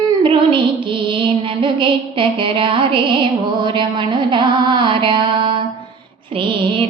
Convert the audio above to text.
చంద్రునికి నలుగెట్టగరారే ఓ రమణులారా. Shri.